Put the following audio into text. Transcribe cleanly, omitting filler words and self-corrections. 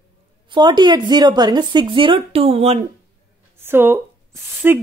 48 0 பாருங்கள், 6021. So 6.